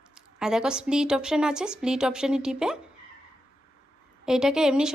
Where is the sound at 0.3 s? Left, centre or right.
Centre.